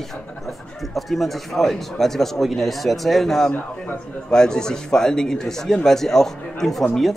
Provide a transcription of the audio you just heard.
Auf die man sich freut, weil sie was Originelles zu erzählen haben, weil sie sich vor allen Dingen interessieren, weil sie auch informiert.